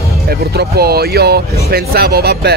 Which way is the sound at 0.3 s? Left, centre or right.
Right.